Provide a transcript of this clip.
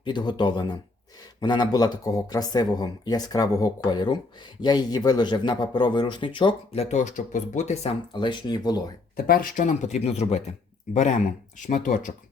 Підготовлена. Вона набула такого красивого яскравого кольору. Я її виложив на паперовий рушничок для того, щоб позбутися лишньої вологи. Тепер що нам потрібно зробити? Беремо шматочок.